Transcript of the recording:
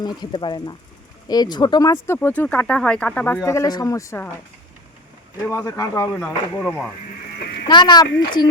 মেয়ে খেতে পারে না। এই ছোট মাছ তো প্রচুর কাটা হয়, কাটা বাঁচতে গেলে সমস্যা হয়। এই মাছে কাঁটা হবে না, এটা বড় মাছ। না না, আপনি চিংড়ি।